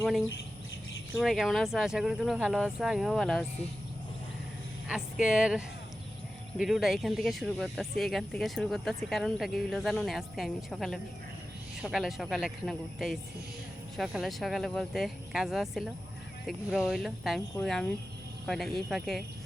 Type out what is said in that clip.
Morning, তোমরা কেমন আছো? আশা করি তোমরা ভালো আছো, আমিও ভালো আছি। আজকের ভিডিওটা এখান থেকে শুরু করতেছি। কারণটা কি হইলো জানো না? আজকে আমি সকালে সকালে সকালে এখানে ঘুরতে আইছি। সকালে সকালে বলতে কাজ আছিল, তো ঘুরে হইলো। তাই আমি কই আমি কয়টা এই ফাঁকে।